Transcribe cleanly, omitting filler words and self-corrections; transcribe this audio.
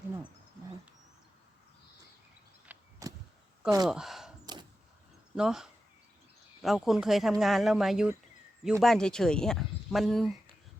พี่น้องนะคะ ก็ เนาะ เราคนเคยทำงานแล้วมาอยู่บ้านเฉยๆเนี่ยมัน